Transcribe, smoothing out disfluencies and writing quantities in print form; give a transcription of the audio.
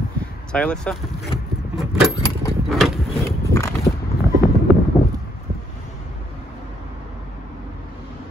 Tail lifter.